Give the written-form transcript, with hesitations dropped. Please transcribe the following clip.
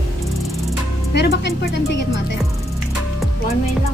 Pero back and forth ang ticket mo, ate? One way lang.